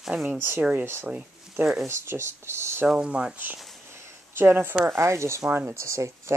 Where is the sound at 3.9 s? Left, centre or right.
Right.